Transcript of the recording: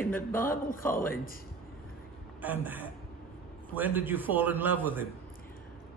Him at Bible college. And when did you fall in love with him?